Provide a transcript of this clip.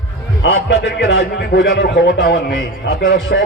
আপনাদেরকে রাজনীতি বোঝানোর ক্ষমতা আমার নেই, আপনারা সব।